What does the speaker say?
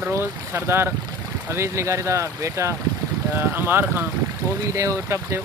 روز سردار اویس لغاری دا بیٹا عمار خان، او وی ݙیکھو ٹپدے،